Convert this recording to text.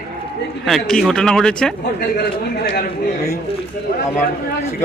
হ্যাঁ, কি ঘটনা ঘটেছে? আমি আমার।